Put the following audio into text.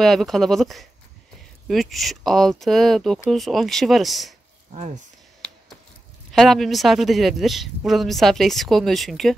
Bayağı bir kalabalık. 3, 6, 9, 10 kişi varız. Evet. Her an bir misafir de gelebilir. Buranın misafiri eksik olmuyor çünkü.